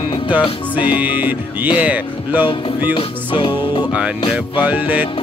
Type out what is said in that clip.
Fantasy, yeah, love you so I never let.